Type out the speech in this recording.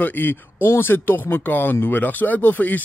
Vir u, ons het tog mekaar nodig. So ek wil vir u